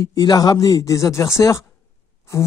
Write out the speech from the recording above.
Il a ramené des adversaires. Vous